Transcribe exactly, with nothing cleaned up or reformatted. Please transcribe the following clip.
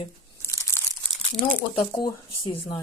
Ну, отаку всі знають.